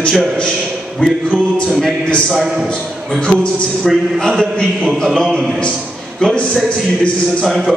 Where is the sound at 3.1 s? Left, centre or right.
Centre.